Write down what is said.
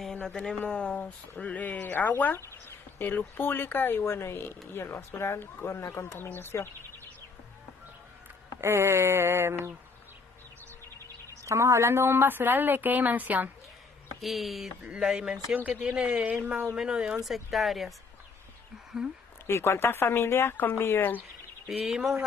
No tenemos agua, ni luz pública y bueno, y el basural con la contaminación. Estamos hablando de un basural de qué dimensión. Y la dimensión que tiene es más o menos de 11 hectáreas. ¿Y cuántas familias conviven? Vivimos.